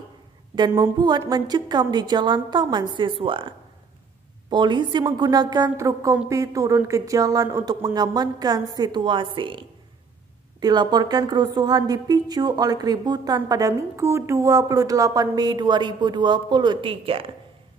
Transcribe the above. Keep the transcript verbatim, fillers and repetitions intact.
dan membuat mencekam di Jalan Taman Siswa. Polisi menggunakan truk kompi turun ke jalan untuk mengamankan situasi. Dilaporkan kerusuhan dipicu oleh keributan pada Minggu dua puluh delapan Mei dua ribu dua puluh tiga.